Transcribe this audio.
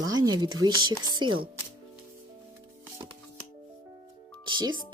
Від вищих сил. Чисто.